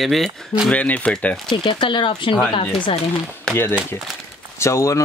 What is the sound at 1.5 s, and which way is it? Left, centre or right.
Speech, left.